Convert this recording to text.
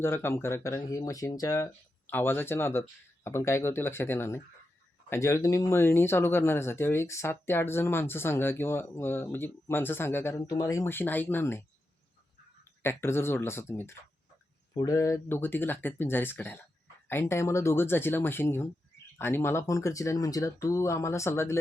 जरा काम करा, कारण हे मशीनच्या आवाजाच्या नादात आपण काय करतो लक्षात येणार नाही. आणि ज्यावेळी तुम्ही मळणी चालू करणार असाल त्यावेळी एक 7 ते 8 जण माणसं सांगा किंवा म्हणजे माणसं सांगा, कारण तुम्हाला हे मशीन ऐकणार नाही. ट्रॅक्टर जर जोडला असता तुम्ही तर पुढं दोघं तिघं लागतात पिंजारीच कडायला. ऐन टायमाला दोघंच जाचीला मशीन घेऊन आणि मला फोन करशील आणि म्हणशील तू आम्हाला सल्ला दिला.